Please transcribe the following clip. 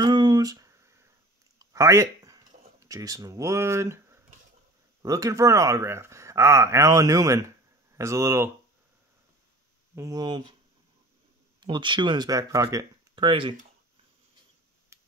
Cruz, Hyatt, Jason Wood. Looking for an autograph. Ah, Alan Newman has a little chew in his back pocket. Crazy.